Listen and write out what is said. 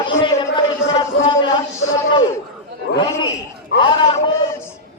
లక్ష్మీ వెంకటేశ్వర స్వామి ఆశీస్సులతో YV RR.